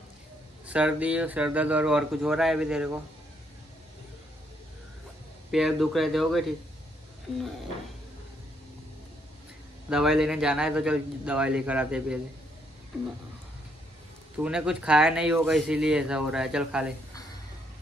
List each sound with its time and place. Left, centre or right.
0.7 s speech: centre
5.5 s speech: centre
9.8 s speech: centre
14.4 s speech: centre